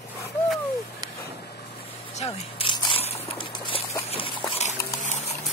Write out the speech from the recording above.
Woo! Shall we?